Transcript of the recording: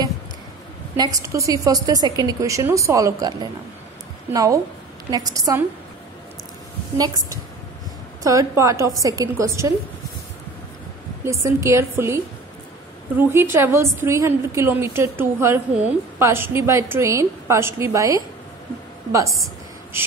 Next ਤੁਸੀਂ first ਤੇ second equation ਨੂੰ solve ਕਰ ਲੈਣਾ। Now next sum. Next, third part of second question. Listen carefully. Ruhi travels 300 km to her home, partially by train, partially by bus.